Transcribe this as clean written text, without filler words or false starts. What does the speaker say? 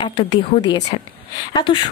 একটা দেহ দিয়েছেন, এত।